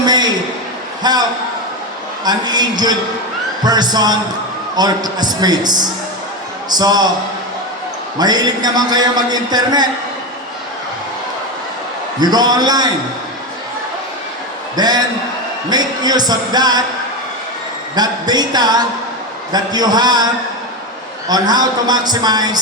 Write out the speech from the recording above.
May help an injured person or classmates. So, mahilig naman kayo mag-internet. You go online. Then, make use of that data that you have on how to maximize.